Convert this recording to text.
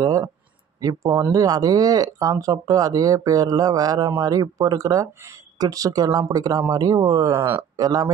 இப்போ வந்து அதே கான்செப்ட்டு அதே பேரில் வேறு மாதிரி இப்போ இருக்கிற கிட்ஸுக்கு எல்லாம் பிடிக்கிற மாதிரி எல்லாமே.